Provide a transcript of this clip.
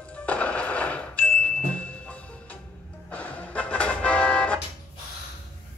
(no speech)